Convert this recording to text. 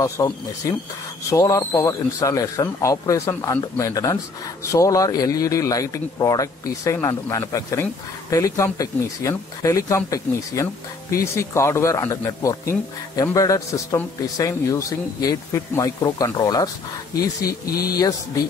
Ultrasound machine, solar power installation, operation and maintenance, solar LED lighting product design and manufacturing, telecom technician, PC hardware and networking, embedded system design using 8-bit microcontrollers, ESD.